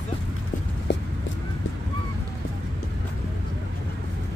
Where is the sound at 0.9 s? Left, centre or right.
Left.